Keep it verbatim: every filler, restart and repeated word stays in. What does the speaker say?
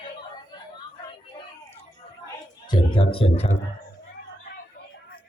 เชิญครับเชิญครับ